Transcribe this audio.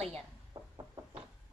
ลี่ยน